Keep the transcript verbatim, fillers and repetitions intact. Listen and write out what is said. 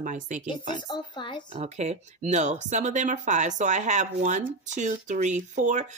My sinking funds. Is this all fives? Okay. No, some of them are five. So I have one, two, three, four.